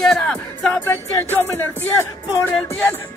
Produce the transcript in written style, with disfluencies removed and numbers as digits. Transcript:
Sabe que yo me nervié por el bien.